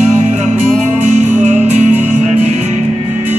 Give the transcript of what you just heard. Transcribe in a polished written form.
Завтра прошлому взамен.